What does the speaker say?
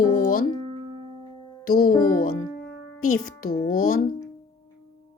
Тон, тон, півтон.